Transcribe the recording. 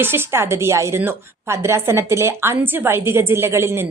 വിശിഷ്ടാതിഥിയായിരുന്നു. ഭദ്രാസനത്തിലെ 5 വൈദിക ജില്ലകളിൽ നിന്ന്.